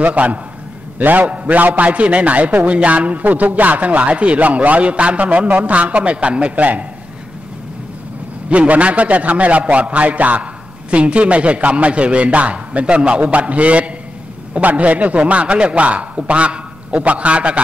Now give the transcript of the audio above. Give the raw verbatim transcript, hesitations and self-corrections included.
ซะก่อน แล้วเราไปที่ไหนๆพวกวิญญาณผู้ทุกข์ยากทั้งหลายที่ล่องลอยอยู่ตามถนนหนทางก็ไม่กันไม่แกล้ง ยิ่งกว่านั้นก็จะทำให้เราปลอดภัยจากสิ่งที่ไม่ใช่กรรมไม่ใช่เวรได้ เป็นต้นว่าอุบัติเหตุ อุบัติเหตุในส่วนมากก็เรียกว่าอุปหักอุปฆาตกะ